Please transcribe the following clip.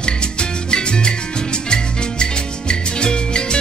(no speech)